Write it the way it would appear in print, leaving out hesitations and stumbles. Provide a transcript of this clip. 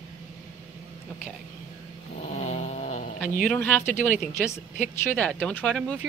Okay. And you don't have to do anything. Just picture that. Don't try to move your